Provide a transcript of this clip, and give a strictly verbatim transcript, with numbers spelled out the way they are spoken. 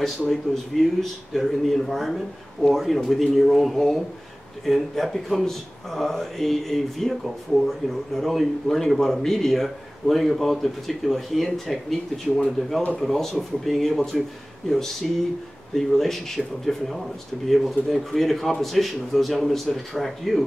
Isolate those views that are in the environment or, you know, within your own home. And that becomes uh, a, a vehicle for, you know, not only learning about a media, learning about the particular hand technique that you want to develop, but also for being able to, you know, see the relationship of different elements, to be able to then create a composition of those elements that attract you.